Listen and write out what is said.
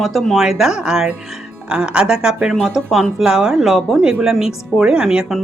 মতো ময়দা আর আধা কাপের মতো কর্নফ্লাওয়ার, লবণ এগুলো মিক্স করে আমি এখন